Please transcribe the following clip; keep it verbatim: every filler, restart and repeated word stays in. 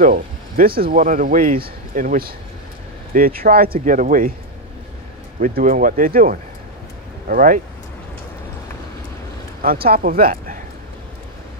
So this is one of the ways in which they try to get away with doing what they're doing. All right. On top of that,